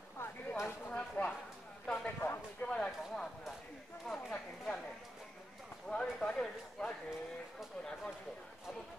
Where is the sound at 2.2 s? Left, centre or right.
Left.